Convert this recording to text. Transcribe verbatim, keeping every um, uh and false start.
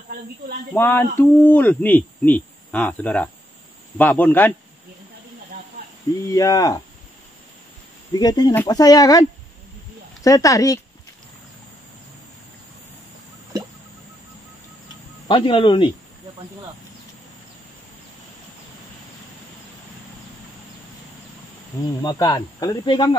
Kalau gitu lanjut. Mantul. Nih, nih. Nah, saudara. Babon kan? Iya. Dikatanya nampak saya kan? Saya tarik. Pancing lalu nih. Ya, pancing lah. Hmm, makan. Kalau dipegang nggak?